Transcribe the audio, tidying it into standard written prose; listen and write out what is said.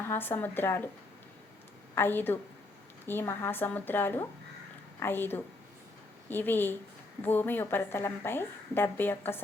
మహాసముద్రాలు 5. ఈ మహాసముద్రాలు 5. ఇవి భూమి ఉపరితలంపై 71.